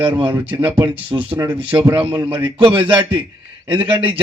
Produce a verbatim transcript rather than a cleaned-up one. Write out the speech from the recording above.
గారు మనం చిన్నప్పటి నుంచి చూస్తున్నాడు. విశ్వబ్రాహ్మణులు మరి ఎక్కువ మెజార్టీ, ఎందుకంటే.